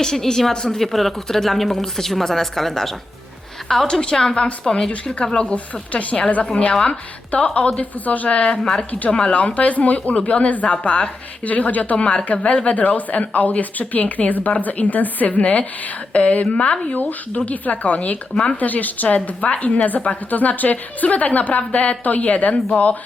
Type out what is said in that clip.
Jesień i zima to są dwie pory roku, które dla mnie mogą zostać wymazane z kalendarza. A o czym chciałam Wam wspomnieć, już kilka vlogów wcześniej, ale zapomniałam, to o dyfuzorze marki Jo Malone. To jest mój ulubiony zapach, jeżeli chodzi o tą markę. Velvet Rose and Oud jest przepiękny, jest bardzo intensywny. Mam już drugi flakonik, mam też jeszcze dwa inne zapachy, to znaczy w sumie tak naprawdę to jeden, bo